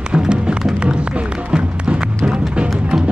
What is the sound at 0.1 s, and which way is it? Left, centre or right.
Music, right.